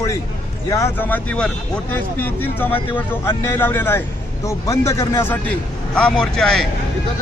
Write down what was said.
या जमातीवर, OTSPतील जमातीवर जो अन्याय लावलेला आहे तो बंद करण्यासाठी हा मोर्चा आहे.